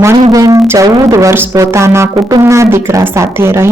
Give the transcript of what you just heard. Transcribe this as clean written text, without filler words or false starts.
મણિબેન 14 વર્ષ પોતાના કુટુંબના દીકરા સાથે રહી.